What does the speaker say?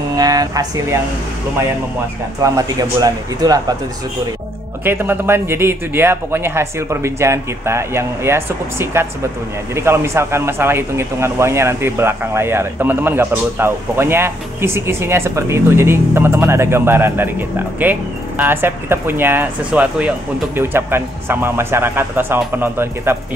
Dengan hasil yang lumayan memuaskan selama 3 bulan ini. Itulah patut disyukuri. Oke teman-teman, jadi itu dia pokoknya hasil perbincangan kita yang ya cukup singkat sebetulnya. Jadi kalau misalkan masalah hitung-hitungan uangnya nanti di belakang layar, teman-teman nggak perlu tahu. Pokoknya kisi-kisinya seperti itu. Jadi teman-teman ada gambaran dari kita, oke? Asep, kita punya sesuatu yang untuk diucapkan sama masyarakat atau sama penonton kita.